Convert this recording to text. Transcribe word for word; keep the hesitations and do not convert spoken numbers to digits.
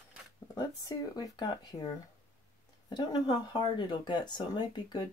Let's see what we've got here. I don't know how hard it'll get, so it might be good.